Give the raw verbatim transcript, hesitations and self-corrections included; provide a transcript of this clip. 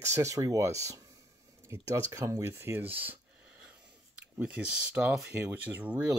Accessory wise, he does come with his with his staff here, which is really